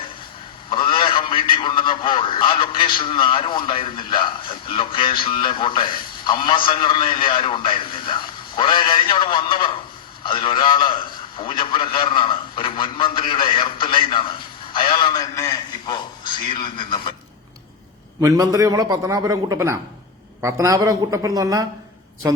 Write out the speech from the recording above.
മൃതദേഹം വീട്ടിൽ കൊണ്ടുവന്നപ്പോൾ ആ ലൊക്കേഷനിൽ നിന്ന് ആരും ഉണ്ടായിരുന്നില്ല. ലൊക്കേഷനിലെ പോട്ടെ, അമ്മ സംഘടനയിലെ ആരും ഉണ്ടായിരുന്നില്ല. കുറെ കഴിഞ്ഞവിടെ വന്നവർ, അതിലൊരാള് പൂജപ്പുരക്കാരനാണ്, ഒരു മുൻമന്ത്രിയുടെ എർത്ത് ലൈനാണ്. അയാളാണ് എന്നെ ഇപ്പോ സീരിയലിൽ നിന്നും മുൻമന്ത്രി നമ്മളെ പത്തനാപുരം കുട്ടപ്പനാ. പത്തനാപുരം കുട്ടപ്പൻ എന്ന് പറഞ്ഞാൽ.